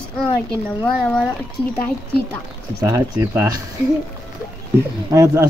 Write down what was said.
हाँ, कि ना माना माना चीता है, चीता। चीता है, चीता। अच्छा।